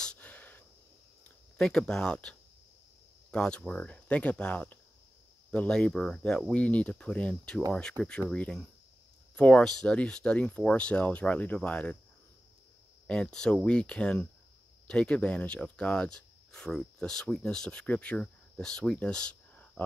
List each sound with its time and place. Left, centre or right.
0.0 s breathing: centre
1.6 s speech: centre
13.0 s speech: centre